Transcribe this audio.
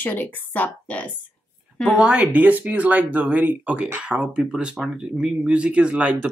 Should accept this. But why? DSP is like the very, okay, how people respond to me, music is like the